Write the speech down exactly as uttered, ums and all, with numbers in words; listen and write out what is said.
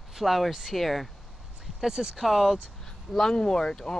Flowers here. This is called lungwort or